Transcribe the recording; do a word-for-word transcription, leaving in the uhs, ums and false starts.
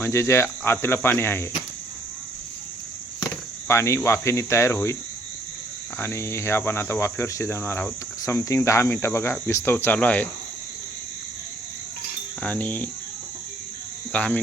म्हणजे जे आतलं पाणी आहे, पाणी वाफेने तयार होईल. आणि हे आपण आता वाफेवर शिजवणार आहोत. समथिंग दहा मिनटं बघा, विस्तव चालू आहे आणि दहा मिनिट.